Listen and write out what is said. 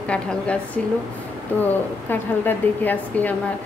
কাঁঠাল গাছ ছিল, তো কাঁঠালটা দেখে আজকে আমার।